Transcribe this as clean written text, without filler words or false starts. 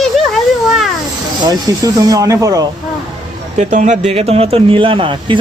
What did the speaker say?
ওই শিশু তুমি অনেক পড়ো। তো তোমরা দেখে তোমরা তো নিলা না কি?